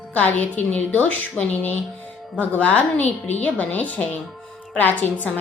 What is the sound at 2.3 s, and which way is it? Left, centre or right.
A woman's voice, left.